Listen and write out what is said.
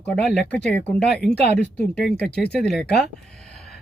కూడా లెక్క చేయకుండా ఇంకా అరుస్తుంటే ఇంకా చేసేది లేక.